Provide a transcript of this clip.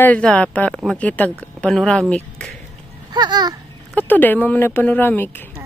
Dito pa makita panoramic. Ha. Kato day mo man panoramic.